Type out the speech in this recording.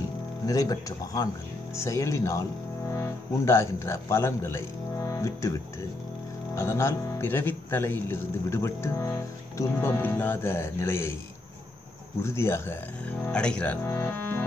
நிறைபெற்ற மகான்கள் செயலினால் உண்டாகின்ற பலன்களை விட்டுவிட்டு அதனால் பிறவித்தலையிலிருந்து விடுபட்டு துன்பம் இல்லாத நிலையை உறுதியாக அடைகிறார்கள்.